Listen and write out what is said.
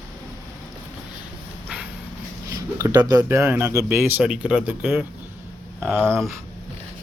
கிட்டத்தட்ட எனக்கு பேஸ் அடிக்கிறதுக்கு.